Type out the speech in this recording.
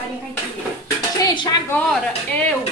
Gente, agora eu